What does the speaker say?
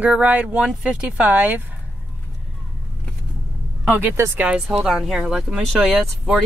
Ride 155. Oh, get this, guys. Hold on here. Let me show you. It's 40.